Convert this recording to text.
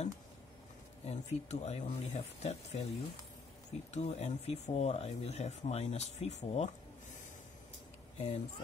And V2 I only have that value, V2, and V4 I will have minus V4, and